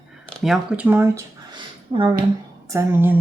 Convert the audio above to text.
М'якоть мають, але це мені.